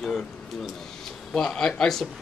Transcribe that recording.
You're doing that. Well, I support.